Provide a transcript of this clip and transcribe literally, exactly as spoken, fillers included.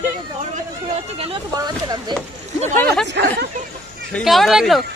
কেমন লাগলো?